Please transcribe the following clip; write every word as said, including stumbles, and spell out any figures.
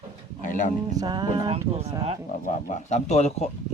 ให้แล้วนี่ สาธุสาธุ ว่าว่าว่าสามตัว